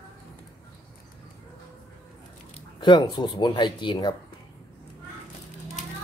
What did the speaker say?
เครื่องสูตรสมุนไพรจีนครับ